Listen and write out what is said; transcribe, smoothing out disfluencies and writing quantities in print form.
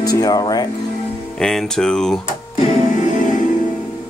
TR rack into.